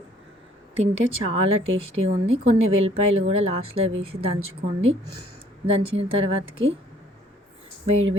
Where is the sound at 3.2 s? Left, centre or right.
Right.